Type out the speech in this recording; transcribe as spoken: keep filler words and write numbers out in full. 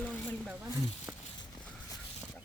ลงมันแบบว่า